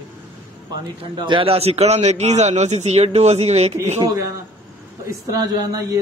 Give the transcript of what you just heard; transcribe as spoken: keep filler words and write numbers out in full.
पानी ठंडा। ज्यादा सिकड़ा देखी सानू, असी सी ओ टू असी वेख। ठीक हो गया ना? तो इस तरह जो है ना ये।